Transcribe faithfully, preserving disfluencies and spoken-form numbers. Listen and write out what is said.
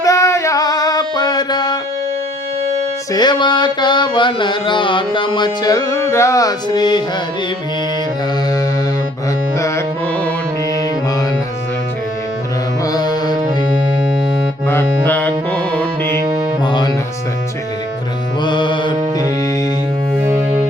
దయాపర సేవకవన రాకమచంద్ర శ్రీహరి మీద భక్త కోటి మానస చక్రవర్తి, భక్త కోటి మానస చక్రవర్తి.